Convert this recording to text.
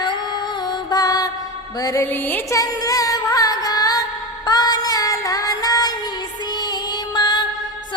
उभा. भरली चंद्रभागा, पाण्याला नाही सीमा.